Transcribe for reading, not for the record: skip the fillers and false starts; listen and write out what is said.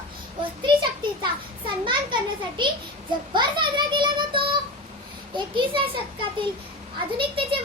व स्त्री शक्तीचा सन्मान करण्यासाठी जगभर साजरा केला जातो. 21व्या शतकातील आधुनिकतेचे.